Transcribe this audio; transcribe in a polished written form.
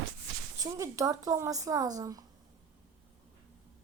Çünkü dörtlü olması lazım.